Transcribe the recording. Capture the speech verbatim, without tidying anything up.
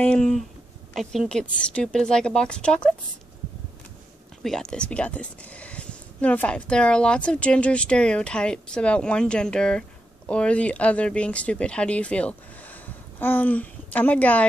I think it's stupid as like a box of chocolates. We got this, we got this. Number five, there are lots of gender stereotypes about one gender or the other being stupid. How do you feel? Um, I'm a guy.